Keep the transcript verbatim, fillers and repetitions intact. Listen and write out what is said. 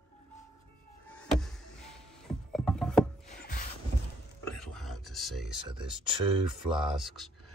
A little hard to see. So there's two flasks.